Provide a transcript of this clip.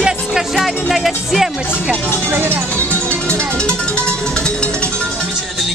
Детская жареная семечка.